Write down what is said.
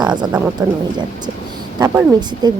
সাদা সাদা মতন হয়ে যাচ্ছে। তারপর মিক্সিতে।